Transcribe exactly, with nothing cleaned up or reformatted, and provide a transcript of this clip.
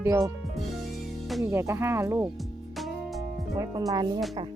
เดียว ต้นใหญ่ๆก็ห้าลูก ไว้ประมาณนี้ค่ะ